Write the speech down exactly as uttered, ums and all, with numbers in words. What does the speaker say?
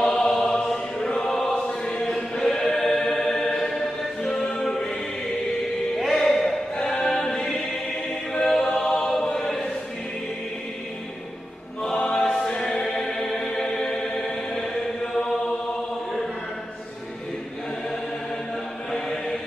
He rose in victory, and He will always be my Savior.